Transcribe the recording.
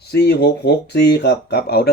4664 ครับ กลับเอาเด้อ